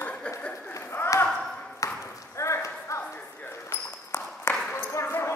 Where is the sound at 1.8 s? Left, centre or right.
Left.